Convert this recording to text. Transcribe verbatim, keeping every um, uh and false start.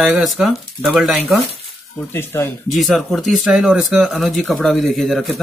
आएगा इसका double dying का कुर्ती स्टाइल। जी सर, कुर्ती स्टाइल। और इसका अनुज जी कपड़ा भी देखिए जरा कितना।